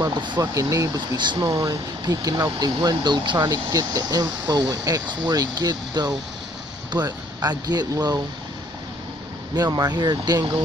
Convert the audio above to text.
Motherfucking neighbors be snoring, peeking out their window, trying to get the info and ask where he get though. But I get low. Now my hair dangling.